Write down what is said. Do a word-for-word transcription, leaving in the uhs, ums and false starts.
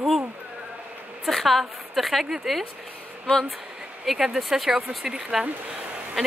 Hoe te gaaf, te gek dit is. Want ik heb dus zes jaar over mijn studie gedaan. En